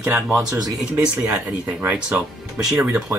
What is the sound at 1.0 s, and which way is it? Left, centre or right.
Speech, centre.